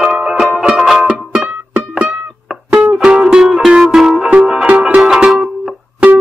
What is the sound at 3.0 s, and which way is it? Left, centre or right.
Music, centre.